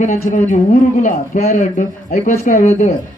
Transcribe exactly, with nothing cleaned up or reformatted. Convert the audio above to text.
ಅಂಚಿನ ಒಂಜಿ ಊರುಗುಲ ತಯಾರುಂಡು. ಐಕೋಸ್ಕರ.